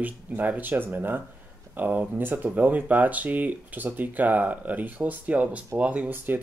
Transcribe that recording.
Najväčšia zmena. Mne sa to veľmi páči, čo sa týka rýchlosti alebo spoľahlivosti. Je